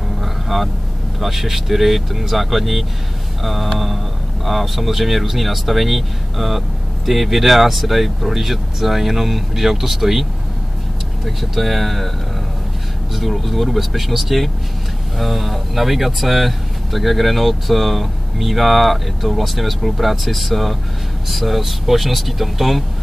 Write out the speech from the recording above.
H264, ten základní, a samozřejmě různý nastavení. Ty videa se dají prohlížet jenom, když auto stojí, takže to je z důvodu bezpečnosti. Navigace, tak jak Renault mívá, je to vlastně ve spolupráci s společností TomTom.